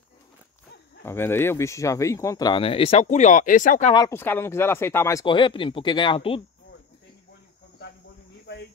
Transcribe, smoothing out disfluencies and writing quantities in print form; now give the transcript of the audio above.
Tá vendo aí? O bicho já veio encontrar, né? Esse é o Curió. Esse é o cavalo que os caras não quiseram aceitar mais correr, primo, porque ganhava tudo. Foi, não tem foi botado em boi no limpo, aí.